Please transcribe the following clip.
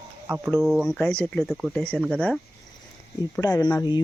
అప్పుడు వంకాయ చెట్లు అయితే కొట్టేశాను కదా, ఇప్పుడు అవి నాకు.